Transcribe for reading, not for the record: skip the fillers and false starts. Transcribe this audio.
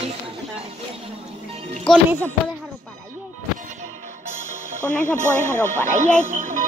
Con esa puedes arropar a Jacob. Con esa puedes arropar a Jacob.